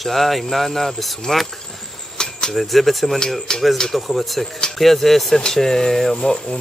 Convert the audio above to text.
שעה עם נענע וסומק, ואת זה בעצם אני אורז בתוך הבצק. אחי הזה עשב שהוא.